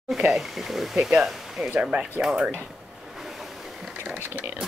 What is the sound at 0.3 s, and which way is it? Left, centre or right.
Speech, centre.